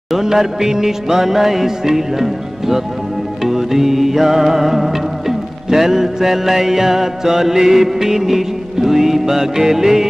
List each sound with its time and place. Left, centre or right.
0.1 s music: centre